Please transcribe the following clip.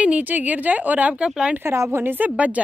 नीचे गिर जाए और आपका प्लांट खराब होने से बच जाए।